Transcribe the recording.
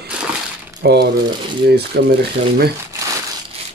और ये इसका मेरे ख्याल में।